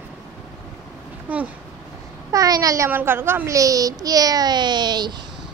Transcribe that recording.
Finally আমার ঘর complete. ইয়ে।